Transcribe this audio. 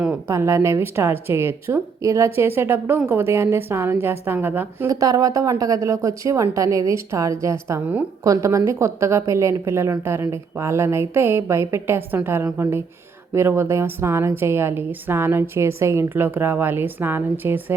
పనులు అనేవి స్టార్ట్ చేయొచ్చు. ఇలా చేసేటప్పుడు ఇంకా ఉదయాన్నే స్నానం చేస్తాం కదా, ఇంకా తర్వాత వంటగదిలోకి వచ్చి వంట అనేది స్టార్ట్ చేస్తాము. కొంతమంది కొత్తగా పెళ్ళైన పిల్లలు ఉంటారండి, వాళ్ళనైతే భయపెట్టేస్తుంటారు అనుకోండి. మీరు ఉదయం స్నానం చేయాలి, స్నానం చేసే ఇంట్లోకి రావాలి, స్నానం చేసే.